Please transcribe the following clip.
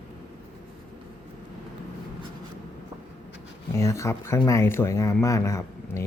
นี่นะครับข้างในสวยงามมากนะครับนี่